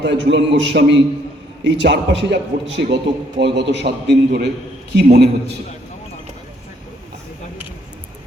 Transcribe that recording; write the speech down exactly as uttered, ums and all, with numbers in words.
ঝুলন গোস্বামী, এই চারপাশে যা ঘটছে গত গত সাত দিন ধরে, কি মনে হচ্ছে?